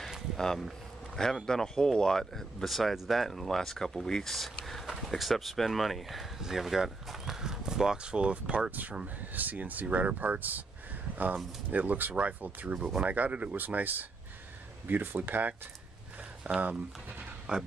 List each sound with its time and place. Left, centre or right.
0.4 s speech: centre; by 10.6 s right
11.7 s speech: right
17.5 s speech: centre